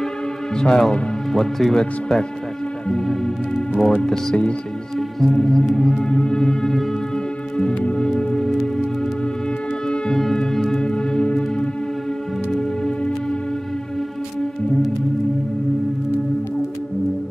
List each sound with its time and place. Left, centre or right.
0.6 s speech: centre
4.9 s music: centre
5.8 s speech: centre
6.0 s speech: left
7.9 s music: left
8.5 s music: centre
9.8 s music: centre
10.8 s music: left